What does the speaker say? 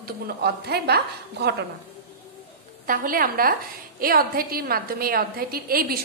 গুরুত্বপূর্ণ অধ্যায় বা ঘটনা। তাহলে আমরা এই অধ্যায়টির মাধ্যমে এই অধ্যায়টির এই বিষয়।